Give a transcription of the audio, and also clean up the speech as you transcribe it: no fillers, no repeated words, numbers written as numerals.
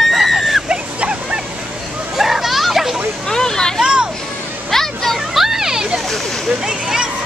Oh my God! That's so fun!